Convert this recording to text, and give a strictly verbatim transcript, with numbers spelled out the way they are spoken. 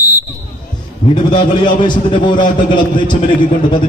വീണ്ടും ഇതാ കളി ആവേശത്തിന്റെ പോരാട്ടക്കളം തേച്ചുമിനുക്കിക്കൊണ്ട്.